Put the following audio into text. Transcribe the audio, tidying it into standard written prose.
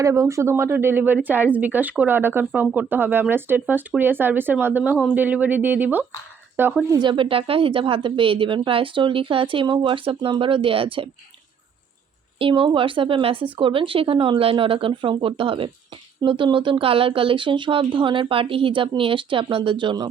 এবং শুধুমাত্র delivery charge বিকাশ করে অর্ডার কনফার্ম করতে হবে। আমরা stayed fast courier সার্ভিসের মাধ্যমে হোম ডেলিভারি দিয়ে দিব। তখন হিজাবের টাকা হিজাব হাতে পেয়ে দিবেন। প্রাইসটাও লেখা আছে, ইমো হোয়াটসঅ্যাপ নাম্বারও দেওয়া আছে। ইমো হোয়াটসঅ্যাপে মেসেজ করবেন, সেখানে online order confirm করতে হবে। নতুন নতুন কালার কালেকশন, সব ধরনের পার্টি হিজাব নিয়ে এসছে আপনাদের জন্য।